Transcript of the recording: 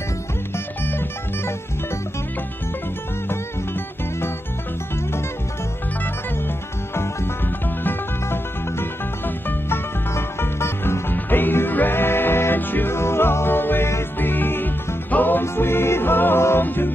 Hey Ranch, you'll always be home sweet home to